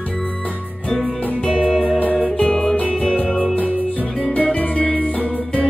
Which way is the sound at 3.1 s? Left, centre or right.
Left.